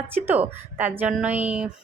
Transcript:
তো তার জন্যই।